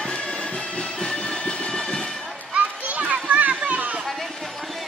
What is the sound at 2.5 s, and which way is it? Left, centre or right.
Children playing, right.